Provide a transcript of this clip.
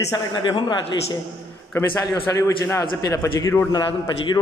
سړک نه به هم راتلی شي. که مثال یو سړی وایي چې نه، زه پرې د پجګي روډ نه راځم، پجګي.